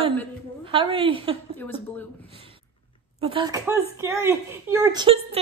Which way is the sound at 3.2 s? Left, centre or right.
Centre.